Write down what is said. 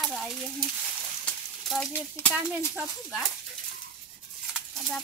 Aí a gente fazia ficar mesmo só pro gato. Pra dar.